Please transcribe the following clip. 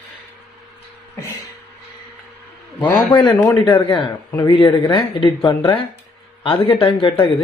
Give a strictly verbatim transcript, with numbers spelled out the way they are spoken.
மொபைலை நோண்டிட்டா இருக்கேன். உன்னை வீடியோ எடுக்கிறேன், எடிட் பண்ணுறேன், அதுக்கே டைம் கரெக்டாகுது.